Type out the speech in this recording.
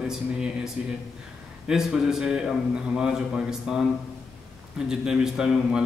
ऐसी नहीं है, ऐसी है। इस वजह से हमारा जो पाकिस्तान जितने भी इस्लामी ममालिक।